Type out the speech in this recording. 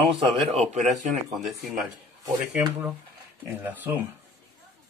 Vamos a ver operaciones con decimales. Por ejemplo, en la suma.